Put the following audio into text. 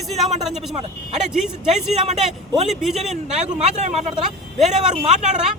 శ్రీరామ్ అంటారని చెప్పేసి మాట. అంటే జై శ్రీరామ్ అంటే ఓన్లీ బీజేపీ నాయకులు మాత్రమే మాట్లాడతారా, వేరే వారు మాట్లాడరా?